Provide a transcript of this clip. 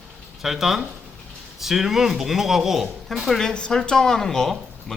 자, 일단 질문 목록하고 template 설정하는 거.